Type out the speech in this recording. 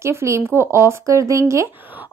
के फ्लेम को ऑफ कर देंगे।